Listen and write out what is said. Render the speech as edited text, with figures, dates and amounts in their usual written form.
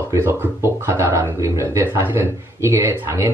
그래서 극복하다라는 그림을 했는데 사실은 이게 장애.